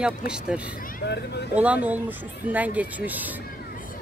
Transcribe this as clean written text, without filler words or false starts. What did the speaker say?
Yapmıştır. Olan olmuş, üstünden geçmiş.